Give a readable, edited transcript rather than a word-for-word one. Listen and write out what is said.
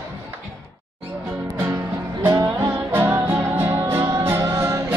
(no speech)